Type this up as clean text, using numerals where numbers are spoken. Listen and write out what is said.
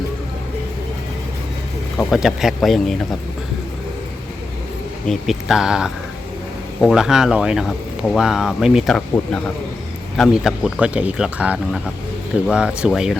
เขาก็จะแพ็คไว้อย่างนี้นะครับ นี่ปิดตา องค์ละ500นะครับ เพราะว่าไม่มีตะกรุดนะครับ ถ้ามีตะกรุดก็จะอีกราคาหนึ่งนะครับ ถือว่าสวยอยู่นะ